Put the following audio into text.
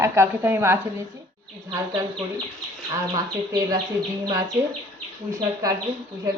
আর কালকে তো আমি মাছ এনেছি, ঝাল টাল করি। আর মাছের তেল আছে, ডিম আছে, পুঁই শাক কাটবো, পুঁই শাক।